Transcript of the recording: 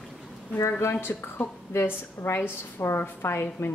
We are going to cook this rice for 5 minutes.